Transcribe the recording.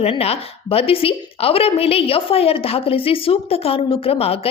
ರನ್ನ ಬಂಧಿಸಿ ಅವರ ಮೇಲೆ ಎಫ್ಐಆರ್ ದಾಖಲಿಸಿ ಸೂಕ್ತ ಕಾನೂನು ಕ್ರಮ.